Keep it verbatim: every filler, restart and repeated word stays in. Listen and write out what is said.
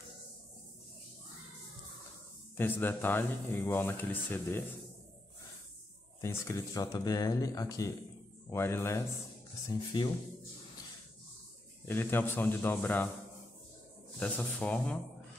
Tem esse detalhe, igual naquele C D. Tem escrito J B L, aqui wireless, é sem fio. Ele tem a opção de dobrar dessa forma.